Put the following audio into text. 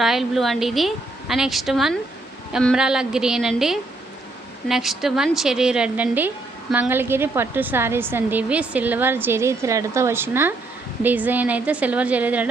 Royal blue అండి ఇది. Next one emerald green అండి. Next one cherry red అండి. మంగళగిరి పట్టు సారీస్ అండి ఇవి. సిల్వర్ జెరీ థ్రెడ్తో వచ్చిన డిజైన్ అయితే సిల్వర్ జెరీ థ్రెడ్.